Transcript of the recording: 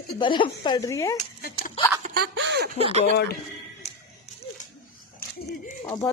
बर्फ पड़ रही है। Oh God. और बहुत।